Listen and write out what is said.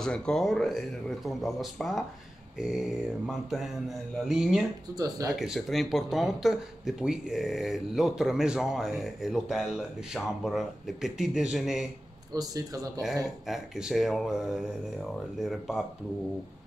Encore, et retourne dans la spa et maintient la ligne, Tout à fait. Hein, que c'est très important. Depuis, l'autre maison est l'hôtel, les chambres, les petits déjeuners. Aussi très important. Hein, que c'est les repas plus.